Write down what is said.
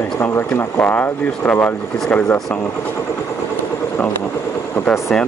Estamos aqui na Cohab, os trabalhos de fiscalização estão acontecendo.